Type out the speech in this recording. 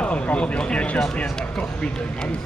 Coppa the OPA champion.